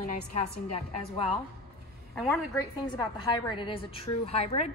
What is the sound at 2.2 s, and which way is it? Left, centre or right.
A woman's voice, centre.